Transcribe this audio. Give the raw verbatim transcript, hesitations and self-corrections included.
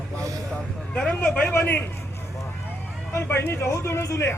ધર્મનો ભાઈ બની અને ભાઈની જહુ દૂણું છું લે.